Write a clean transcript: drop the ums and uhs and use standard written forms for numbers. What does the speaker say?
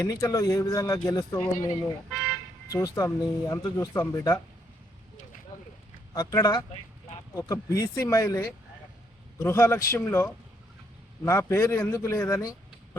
ఎన్నికల్లో ఏ విధంగా గెలుస్తావో మేము చూస్తాం, నీ అంత చూస్తాం బిడ్డ. అక్కడ ఒక బీసీ మహిళ గృహలక్ష్యంలో నా పేరు ఎందుకు లేదని.